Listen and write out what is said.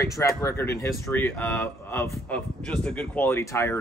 Track record in history of just a good quality tire.